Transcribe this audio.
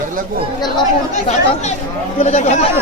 তেল, লবণ, ঢাকা চলে যাবে।